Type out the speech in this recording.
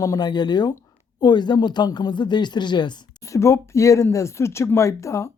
Anlamına geliyor. O yüzden bu tankımızı değiştireceğiz. Sibop yerinde su çıkmayıp da